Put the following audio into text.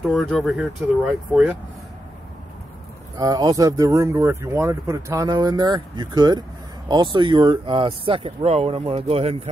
Storage over here to the right for you. Also have the room to where if you wanted to put a tonneau in there, you could. Also your second row, and I'm going to go ahead and